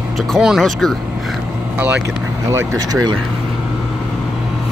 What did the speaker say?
It's a Cornhusker. I like it. I like this trailer.